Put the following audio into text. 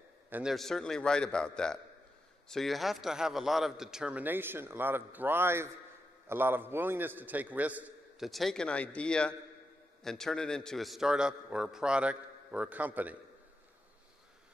And they're certainly right about that. So you have to have a lot of determination, a lot of drive, a lot of willingness to take risks, to take an idea and turn it into a startup or a product or a company.